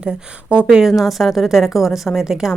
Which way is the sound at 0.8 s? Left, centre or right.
Centre.